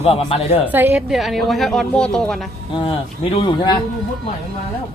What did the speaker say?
ว่ามันมาไรเดอร์ ไซส์ S เดี๋ยวอันนี้ไว้ให้ออสโมโตก่อนนะ เออมีดูอยู่ใช่ไหม ดูมดใหม่มันมาแล้ว